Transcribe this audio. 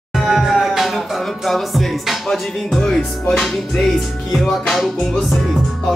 Aqui não falo pra vocês. Pode vir dois, pode vir três, que eu acabo com vocês.